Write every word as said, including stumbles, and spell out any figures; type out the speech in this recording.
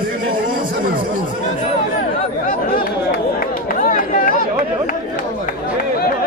Imao Lazović.